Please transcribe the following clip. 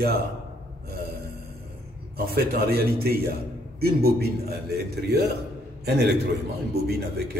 Il y a, en fait, en réalité, il y a une bobine à l'intérieur, un électroaimant, une bobine avec